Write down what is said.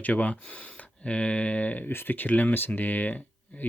Acaba üstü kirlenmesin diye.